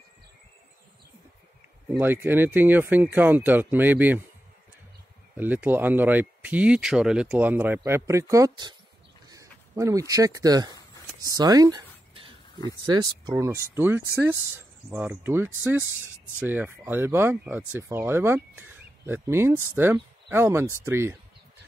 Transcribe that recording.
Like anything you've encountered, maybe a little unripe peach or a little unripe apricot. When we check the sign, it says Prunus dulcis, var dulcis, cf alba, cv alba. That means the almond tree.